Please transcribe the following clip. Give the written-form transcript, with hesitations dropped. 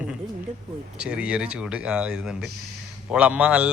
ചെറിയൊരു ചൂട് വരുന്നുണ്ട്. അപ്പോൾ അമ്മ നല്ല